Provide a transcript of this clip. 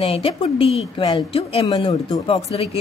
ആയിട്ട് put D equal to M എന്ന് കൊടുത്തു. അപ്പോൾ ഓക്സിലറി.